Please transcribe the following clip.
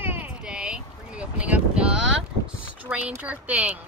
Today, we're going to be opening up the Stranger Things.